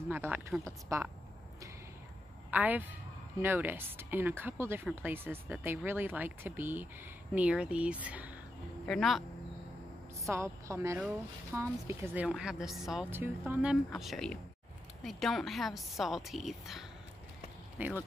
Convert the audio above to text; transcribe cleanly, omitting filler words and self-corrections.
My black trumpet spot. I've noticed in a couple different places that they really like to be near these. They're not saw palmetto palms because they don't have the sawtooth on them. I'll show you. They don't have saw teeth. They look